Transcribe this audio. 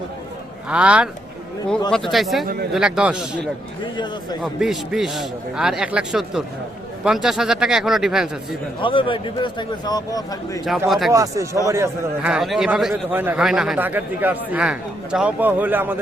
আর কত চাইছে? 2 লাখ 10। ও, 20 20 আর 1 লাখ 70, 50,000 টাকা এখনো ডিফারেন্স আছে। হবে ভাই, ডিফারেন্স থাকবে, চাওয়া পাওয়া থাকবে। চাওয়া পাওয়া থাকবে। আছে, সবারই আছে দাদা। হ্যাঁ, এভাবে হয় না, হয় না, হয় না। ঢাকার দিকে আসছি। হ্যাঁ। চাওয়া পাওয়া হলে আমাদের।